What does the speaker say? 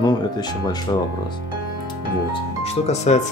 Ну, это еще большой вопрос. Вот. Что касается